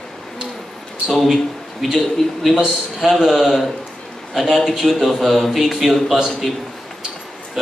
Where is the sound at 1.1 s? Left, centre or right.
Centre.